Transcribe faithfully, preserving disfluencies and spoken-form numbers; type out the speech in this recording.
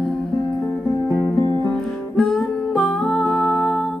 눈